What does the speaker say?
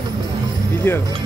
Biliyorum.